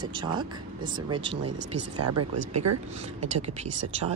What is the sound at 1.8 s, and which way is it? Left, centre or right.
Speech, right.